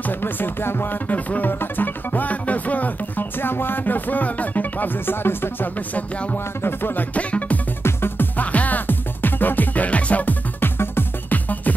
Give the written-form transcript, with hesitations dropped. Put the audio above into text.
This is damn wonderful, wonderful, damn wonderful. Bob's inside this section, Mr. Damn wonderful, king. Ha ha. Go kick the like so.